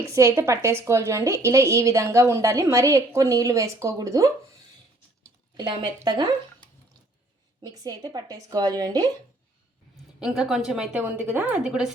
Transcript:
Mixie అయితే పట్టేసుకోవాలి చూడండి. ఇలా ఈ విధంగా ఉండాలి, మరీ ఎక్కువ నీళ్ళు వేసుకోకూడదు. ఇలా మెత్తగా మిక్సీ అయితే పట్టేసుకోవాలి చూడండి. ఇంకా కొంచెం అయితే ఉంది కదా, అది కూడా.